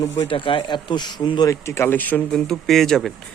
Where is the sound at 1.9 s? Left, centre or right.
Left.